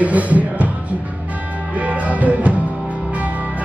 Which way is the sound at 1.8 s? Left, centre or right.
Right.